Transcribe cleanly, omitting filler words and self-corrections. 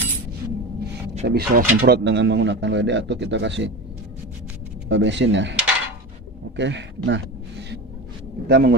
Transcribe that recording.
Saya bisa semprot dengan menggunakan WD atau kita kasih bensin ya. Oke, nah kita menggunakan.